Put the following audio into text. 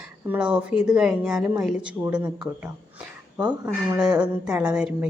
നമ്മൾ ഓഫ് ചെയ്ത് കഴിഞ്ഞാലും അതിൽ ചൂട് നിൽക്കും കേട്ടോ. അപ്പോൾ നമ്മൾ ഒന്ന് തിള വരുമ്പോൾ.